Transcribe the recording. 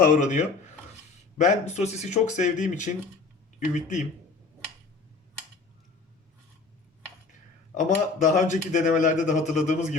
Davranıyor. Ben sosisi çok sevdiğim için ümitliyim. Ama daha önceki denemelerde de hatırladığımız gibi.